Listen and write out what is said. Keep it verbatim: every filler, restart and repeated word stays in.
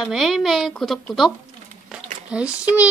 매일매일 구독구독 열심히.